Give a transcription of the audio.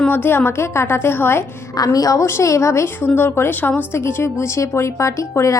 মধ্যে আমাকে কাটাতে হয়। আমি অবশ্যই এভাবেই সুন্দর করে সমস্ত কিছু গুছিয়ে পরিপাটি করে।